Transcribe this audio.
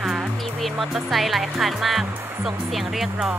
มีวินมอเตอร์ไซค์หลายคันมาก ส่งเสียงเรียกร้อง